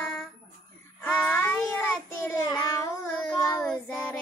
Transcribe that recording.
ആയിരത്തിൽ ഹൗളുൽ കൗസർ.